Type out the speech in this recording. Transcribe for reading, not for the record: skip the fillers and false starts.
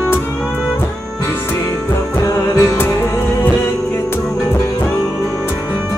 किसी का प्यार लेके तुम।